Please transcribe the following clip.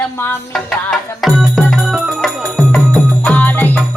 மாமியார மாலையிட்ட.